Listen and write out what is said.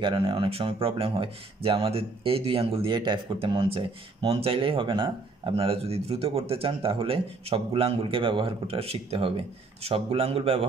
কারণে অনেক সময় প্রবলেম হয় যে আমাদের এই দুই আঙ্গুল দিয়ে টাইপ করতে মন চায়। মন চাইলেই হবে না, আপনারা যদি দ্রুত করতে চান তাহলে সবগুলো আঙ্গুলকে ব্যবহার করতে শিখতে হবে। সবগুলো আঙ্গুল ব্যবহার।